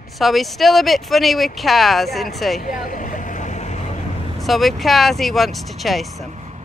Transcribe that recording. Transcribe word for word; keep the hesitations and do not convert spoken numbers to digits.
So he's still a bit funny with cars, Yeah, isn't he? Yeah, a little bit. So with cars he wants to chase them.